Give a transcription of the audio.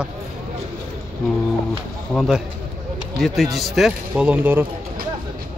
Мындай литый дисте баллондору.